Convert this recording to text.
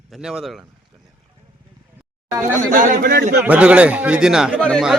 ಧನ್ಯವಾದಗಳಣ್ಣ, ಧನ್ಯವಾದ. ಬಂಧುಗಳೇ, ಈ ದಿನ ನಮ್ಮ.